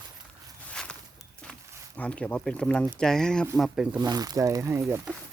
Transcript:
ความเขียวมาเป็นกำลังใจให้ครับ มาเป็นกำลังใจให้กับ